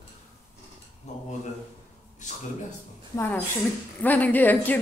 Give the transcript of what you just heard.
Mabodo ish qidirmayapsizmi? Mana shuni manga ham.